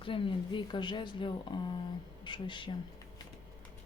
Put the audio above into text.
Мені двійка жезлів, що ще?